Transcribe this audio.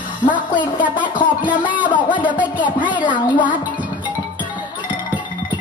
มะกวิดกับตะขบนะแม่บอกว่าเดี๋ยวไปเก็บให้หลังวัด